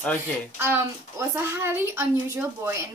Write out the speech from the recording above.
Okay. Was a highly unusual boy in